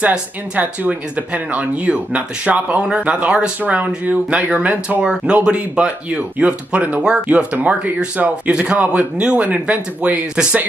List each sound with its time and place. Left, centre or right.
0.6 s speech: right